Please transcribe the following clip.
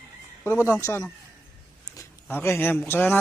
Kunin mo doon sa ano. Okay, ayan, buksan na natin.